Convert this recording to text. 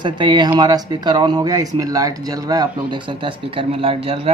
सकते हैं ये हमारा स्पीकर ऑन हो गया, इसमें लाइट जल रहा है, आप लोग देख सकते हैं स्पीकर में लाइट जल रहा है।